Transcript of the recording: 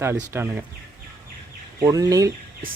அழிச்சிட்டானுங்க. பொன்னில்.